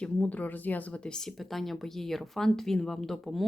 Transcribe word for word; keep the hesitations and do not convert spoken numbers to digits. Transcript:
Мудро розв'язувати всі питання, бо є Єрофант, він вам допоможе.